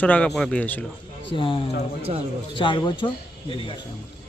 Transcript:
বছর আগে পরে বিয়ে হয়েছিল? 4 বছর 2 মাসের মতো।